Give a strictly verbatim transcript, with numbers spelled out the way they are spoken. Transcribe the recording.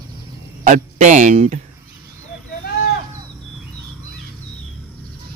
Attend.